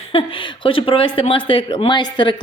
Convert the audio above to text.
Хочу провести майстер.